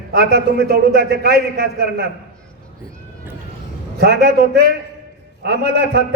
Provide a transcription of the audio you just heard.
आता तुम्ही तळोदाचे काय विकास करणार? सांगत होते आम्हाला.